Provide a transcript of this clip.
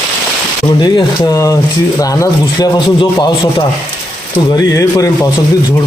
म्हणजे रानात घुसल्यापासून जो पाऊस होता तो घरी येईपर्यंत पाऊस अगदी झोड.